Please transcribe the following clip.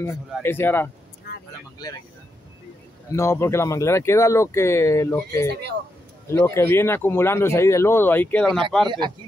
¿Qué se hará? La manglera quizás. No, porque la manglera queda lo que viene acumulándose ahí de lodo, ahí queda una parte.